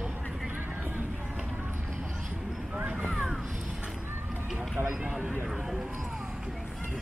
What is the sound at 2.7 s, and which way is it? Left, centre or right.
Vehicle, right.